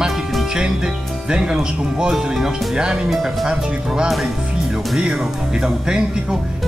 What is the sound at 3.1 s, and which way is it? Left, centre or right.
Speech, centre.